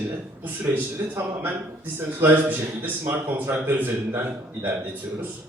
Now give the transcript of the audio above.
Bu süreçleri tamamen decentralized bir şekilde smart contractlar üzerinden ilerletiyoruz.